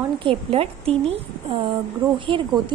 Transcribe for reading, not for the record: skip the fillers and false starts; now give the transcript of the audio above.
Kepler তিনি গ্রহের গতি